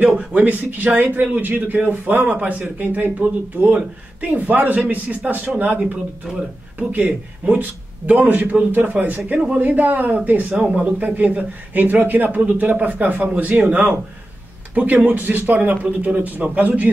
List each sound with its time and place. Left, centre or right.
0.2 s a man's voice: right
6.2 s speech: centre
6.8 s a man's voice: right